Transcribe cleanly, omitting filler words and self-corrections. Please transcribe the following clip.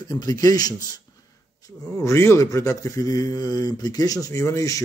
Implications, real reproductive implications, even issue.